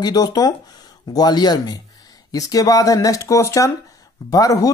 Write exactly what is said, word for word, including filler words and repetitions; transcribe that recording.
दोस्तों? ग्वालियर में। इसके बाद है नेक्स्ट क्वेश्चन, भरहुत।